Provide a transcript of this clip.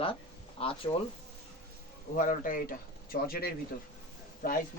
আঁচল ওভারঅলটা এটা জর্জেটের ভিতর, প্রাইস।